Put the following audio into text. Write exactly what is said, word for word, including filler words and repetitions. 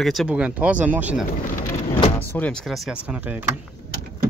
Gacha bo'lgan toza mashina. So'raymiz, kraskasi qanaqa ekan.